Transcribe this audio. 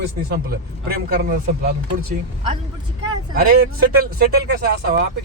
व्यसनी संपलं, प्रेम करणार संपलं, अजून पुढची? अजून पुढची काय असेल? अरे, सेटल सेटल कसा असावा? अपेक्षा.